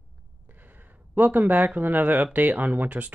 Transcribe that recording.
Welcome back with another update on Winter Storm.